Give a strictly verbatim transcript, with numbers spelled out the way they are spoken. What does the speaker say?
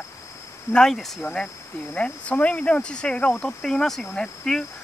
ないですよねっていうね、その意味での知性が劣っていますよねっていう。